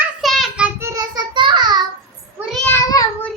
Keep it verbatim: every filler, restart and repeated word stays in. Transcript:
ஆசை கத்துற சத்தம் புரியாத.